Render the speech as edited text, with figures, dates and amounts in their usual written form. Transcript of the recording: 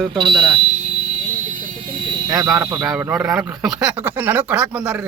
ತೊಗೊಂಬಂದಾರ. ಏ ಬ್ಯಾಡಪ್ಪ, ಬ್ಯಾಡ. ನೋಡ್ರಿ, ನನಗೆ ಕೊಡಾಕ್ ಬಂದಾರ್ರಿ.